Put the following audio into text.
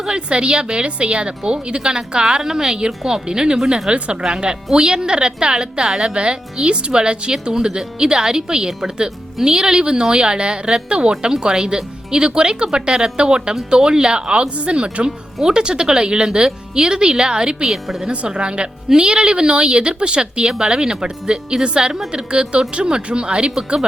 சரியா வேலை செய்யாதப்போ இதுக்கான காரணம் இருக்கும் அப்படின்னு நிபுணர்கள் சொல்றாங்க. உயர்ந்த ரத்த அழுத்த அளவை ஈஸ்ட் வளர்ச்சியை தூண்டுது. இது அரிப்பை ஏற்படுத்து. நீரிழிவு நோயால ரத்த ஓட்டம் குறையுது. இது குறைக்கப்பட்ட ரத்த ஓட்டம் தோல்ல ஆக்சிஜன் மற்றும் ஊட்டச்சத்துக்களை இழந்து இறுதியில அரிப்பு ஏற்படுதுன்னு சொல்றாங்க. நீரிழிவு நோய் எதிர்ப்பு சக்தியை பலவீனப்படுத்துது. இது சருமத்திற்கு தொற்று மற்றும் அரிப்புக்கு